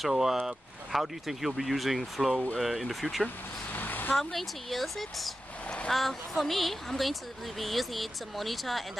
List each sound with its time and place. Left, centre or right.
0.1 s a woman's voice: centre
3.7 s vehicle: left
4.2 s a woman's voice: centre